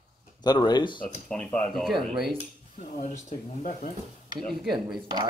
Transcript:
Is that a raise? That's a $25 You can raise. No, I just take one back, right? You can raise five.